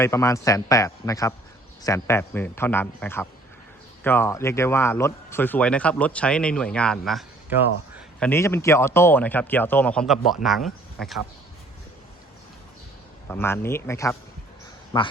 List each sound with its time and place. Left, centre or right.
0.0 s speech: centre
8.3 s speech: centre
13.2 s speech: centre